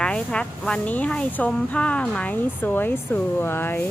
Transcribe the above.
ไกด์แพทวันนี้ให้ชมผ้าไหมสวยๆ